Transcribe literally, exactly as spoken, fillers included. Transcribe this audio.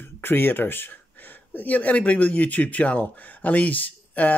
Creators. You know, anybody with a YouTube channel. And he's uh,